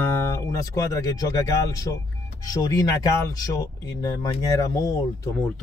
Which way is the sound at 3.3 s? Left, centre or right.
Centre.